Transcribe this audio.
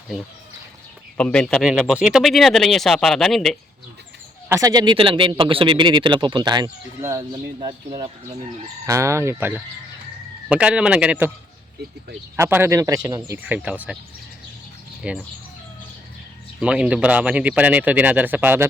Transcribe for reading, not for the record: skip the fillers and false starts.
Ano. Pambenta rin nila, boss. Ito ba dinadala niyo sa Paradan? Hindi. Asa dyan dito lang din. Pag gusto bibili, dito lang pupuntahan. Dito na, ko na lang po namimili. Ah, yun pala. Magkano naman ang ganito? 85. Ah, pareho din ang presyo nun. 85,000. Ayan o. Mga Indo Brahman, hindi pala nito dinadala sa Paradan.